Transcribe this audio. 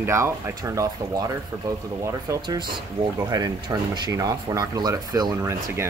Out, I turned off the water for both of the water filters. We'll go ahead and turn the machine off. We're not going to let it fill and rinse again.